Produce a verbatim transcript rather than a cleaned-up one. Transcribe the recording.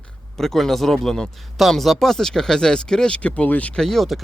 Прикольно зроблено. Там запасочка, хазяйські речки, поличка є, отака.